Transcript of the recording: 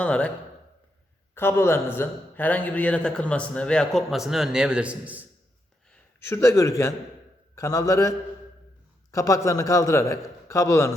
Alarak kablolarınızın herhangi bir yere takılmasını veya kopmasını önleyebilirsiniz. Şurada görünen kanalları kapaklarını kaldırarak kablolarınızı